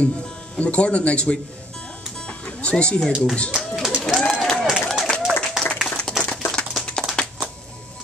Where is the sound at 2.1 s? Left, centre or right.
Left.